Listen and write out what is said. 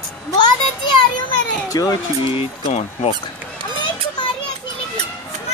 बहुत अच्छी आ रही हूँ मैंने। Come on, walk.